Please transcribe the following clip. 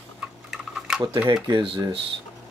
What the heck is this?